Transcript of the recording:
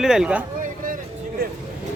जाईल का?